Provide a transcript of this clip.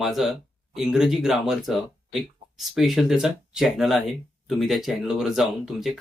माझं इंग्रजी ग्रामरचं एक स्पेशल त्याचा चॅनल आहे. तुम्ही त्या चॅनलवर जाऊन तुमचे.